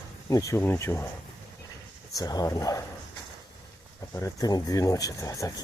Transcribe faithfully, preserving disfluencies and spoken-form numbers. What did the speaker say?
Не чув нічого. Це гарно. А перед тим дві ночі то так.